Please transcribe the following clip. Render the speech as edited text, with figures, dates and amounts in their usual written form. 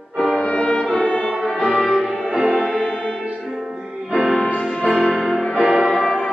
The Lord he reigns, the east to